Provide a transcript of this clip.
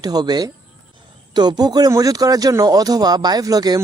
হবে। তো পুকুরে মজুত করার জন্য অথবা বায়োফ্লকে।